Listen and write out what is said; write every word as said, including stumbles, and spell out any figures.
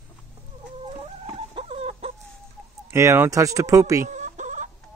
Yeah, don't touch the poopy.